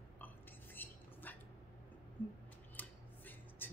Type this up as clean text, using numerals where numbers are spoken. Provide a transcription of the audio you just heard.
All these.